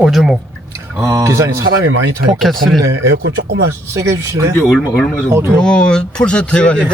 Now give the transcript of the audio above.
오주목. 아. 기사님 사람이 많이 타니까 포켓 덥네. 에어컨 조금만 세게 해주실래요? 그게 얼마 정도? 요거 풀세트 해가지고.